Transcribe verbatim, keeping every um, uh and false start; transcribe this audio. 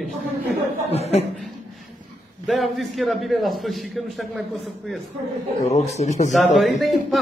De-aia am zis că era bine la sfârșit, că nu știa cum mai pot să pui asta. Te rog, seriozitate. Datorită.